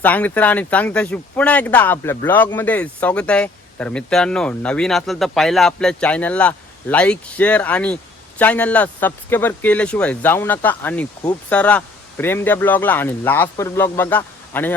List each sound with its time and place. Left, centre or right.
0.0 s speech: centre